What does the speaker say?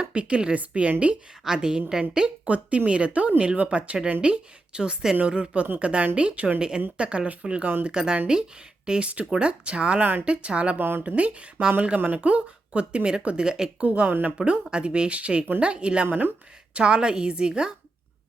Pickle recipe అండి. అదేంటంటే కొత్తిమీరతో నిల్వ పచ్చడండి. చూస్తే నోరూరిపోతుంది కదా అండి. చూడండి ఎంత కలర్ఫుల్గా ఉంది కదా అండి. టేస్ట్ కూడా చాలా అంటే చాలా బాగుంటుంది. మామూలుగా మనకు కొత్తిమీర కొద్దిగా ఎక్కువగా ఉన్నప్పుడు అది వేస్ట్ చేయకుండా ఇలా మనం చాలా ఈజీగా